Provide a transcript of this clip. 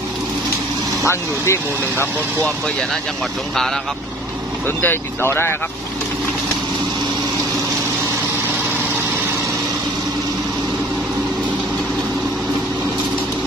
ตั้งอยู่ที่หมู่ 1 ตำบลบัวอำเภอยะนะจังหวัดสงขลานะครับ สนใจติดต่อได้ครับ